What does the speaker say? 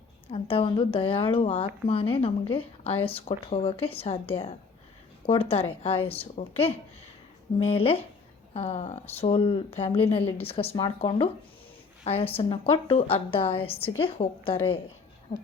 ಅಂಥ ಒಂದು ದಯಾಳು ಆತ್ಮನೇ ನಮಗೆ ಆಯಸ್ಸು ಕೊಟ್ಟು ಹೋಗೋಕ್ಕೆ ಸಾಧ್ಯ, ಕೊಡ್ತಾರೆ ಆಯಸ್ಸು. ಓಕೆ, ಮೇಲೆ ಸೋಲ್ ಫ್ಯಾಮ್ಲಿನಲ್ಲಿ ಡಿಸ್ಕಸ್ ಮಾಡಿಕೊಂಡು ಆಯಸ್ಸನ್ನು ಕೊಟ್ಟು ಅರ್ಧ ಆಯಸ್ಸಿಗೆ ಹೋಗ್ತಾರೆ.